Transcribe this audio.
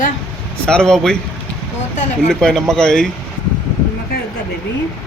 Sir బాబోయ్. ఉల్లిపాయ, నిమ్మకాయ. నిమ్మకాయ వద్దా బేబీ?